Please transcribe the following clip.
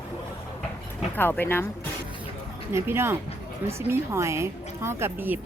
ให้เข้าไปน้ำเนี่ยพี่น้องมันสิมีหอยเฮากับบีบ